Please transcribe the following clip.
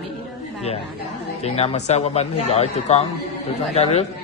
Dạ. Chừng nào mà sơ qua bên thì gọi tụi con ra rước.